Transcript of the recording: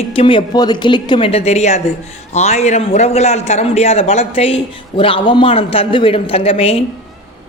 எப்போது கிழிக்கும் என்று தெரியாது. 1000 உறவுகளால் தர முடியாத பலத்தை ஒரு அவமானம் தந்துவிடும் தங்கமே.